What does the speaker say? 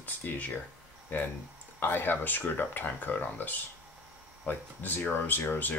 It's easier. And I have a screwed up time code on this. Like 000.